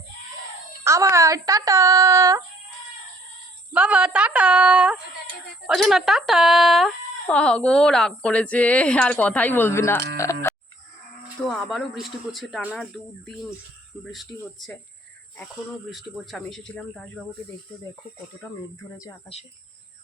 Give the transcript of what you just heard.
আবার টাটা বাবা, টাটা ও শোনা, টাটা। গো রাগ করেছে, আর কথাই বলবে না। তো আবারও বৃষ্টি পড়ছে, টানা দুদিন বৃষ্টি হচ্ছে, এখনও বৃষ্টি পড়ছে। আমি এসেছিলাম দাসবাবুকে দেখতে, দেখো কতটা মেঘ ধরেছে আকাশে।